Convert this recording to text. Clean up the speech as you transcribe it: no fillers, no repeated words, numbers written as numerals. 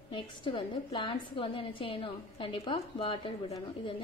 Next வந்து பிளான்ட்ஸுக்கு வந்து என்ன செய்யணும்? கண்டிப்பாக வாட்டர் விடணும். இது வந்து.